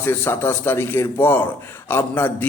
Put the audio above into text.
27 তারিখের পর আপনার।